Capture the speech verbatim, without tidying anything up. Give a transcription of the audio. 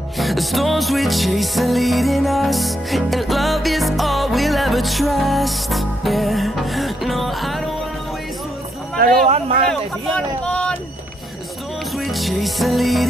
The storms we chase are leading us, and love is all we'll ever trust. Yeah, no, I don't wanna waste what's left. แต่เราอันมาแต่เสียแล้ว The storms we chase are leading.